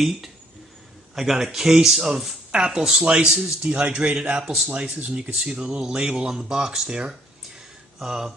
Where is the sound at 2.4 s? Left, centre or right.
Right.